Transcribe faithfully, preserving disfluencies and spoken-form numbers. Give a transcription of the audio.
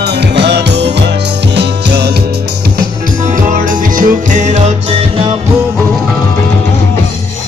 ভালোবাসবি চল, গড়বি সুখের অচেনা ভুবন।